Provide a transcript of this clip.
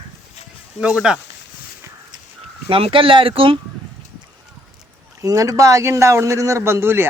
നോക്കട്ടാ, നമുക്കെല്ലാവർക്കും ഇങ്ങനൊരു ഭാഗ്യം ഉണ്ടാവണമെന്നൊരു നിർബന്ധമില്ല.